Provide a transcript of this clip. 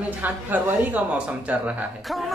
जहाँ फरवरी का मौसम चल रहा है।